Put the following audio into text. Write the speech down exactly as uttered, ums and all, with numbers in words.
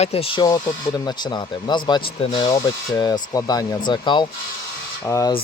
Давайте з чого тут будемо починати. У нас, бачите, не робить е, складання дзеркал. Е,